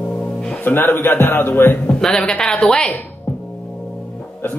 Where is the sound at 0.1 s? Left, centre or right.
Centre.